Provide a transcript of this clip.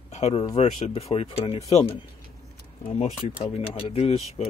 How to reverse it before you put a new film in. Most of you probably know how to do this, but